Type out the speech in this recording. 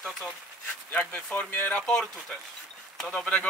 To, co jakby w formie raportu też, co dobrego.